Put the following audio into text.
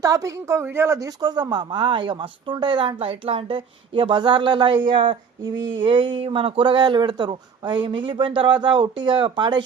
Topic ఇంకో వీడియోలో తీసుకొద్దాం మామ. ఇక మస్తు ఉంటాయి దాంట్లో. ఎట్లా అంటే ఇక బజార్లలో ఇక ఇవి ఏ మన కూరగాయలు పెడతారు, అవి మిగిలిపోయిన తర్వాత ఉట్టిగా పాడేసి.